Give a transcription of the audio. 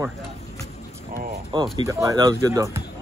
Oh, he got that was good though.